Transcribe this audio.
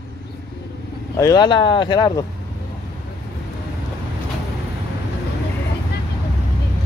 Ayúdala a Gerardo.